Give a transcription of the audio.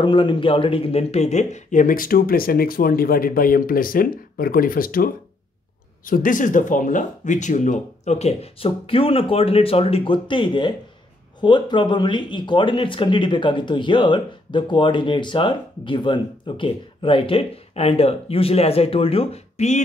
Formula ನಿಮಗೆ already ನೆನಪೇ ಇದೆ, mx2 plus nx1 divided by m plus n. ಬರ್ಕೊಳ್ಳಿ first. So this is the formula which you know. Okay, so ಕ್ಯೂನ coordinates already ಗೊತ್ತೇ ಇದೆ. ಹೋದ ಪ್ರಾಬ್ಲಮಲ್ಲಿ ಈ coordinates ಕಂಡುಹಿಡಿಬೇಕಾಗಿತ್ತು. Here the coordinates are given. Okay, write it. And usually, as I told you, P.